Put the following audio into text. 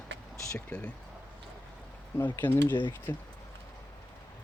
Çiçekleri. Bunları kendimce ektim.